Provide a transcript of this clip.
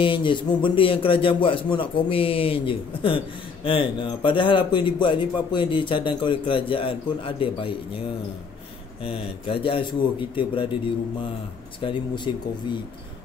Je. Semua benda yang kerajaan buat, semua nak komen je. Kan? Padahal apa yang dibuat ni, apa yang dicadangkan oleh kerajaan pun ada baiknya. Kan? Kerajaan suruh kita berada di rumah. Sekarang ni musim COVID.